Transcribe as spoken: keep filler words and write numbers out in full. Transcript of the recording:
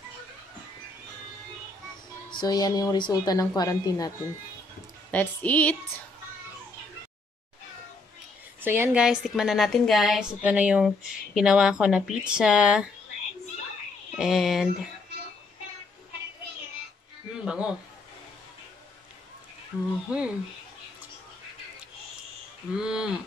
So, yan yung resulta ng quarantine natin. Let's eat! So, yan guys. Tikman na natin guys. Ito na yung ginawa ko na pizza. And, mm, bango. Mm-hmm. Mm.